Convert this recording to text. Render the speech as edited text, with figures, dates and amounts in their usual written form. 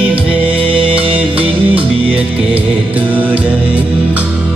Về vĩnh biệt kể từ đây.